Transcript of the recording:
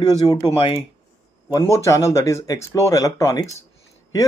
Introduce you to my one more channel, that is Xplore Electronics. Here